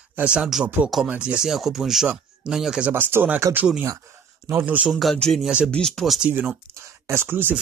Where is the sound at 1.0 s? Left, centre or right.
Right.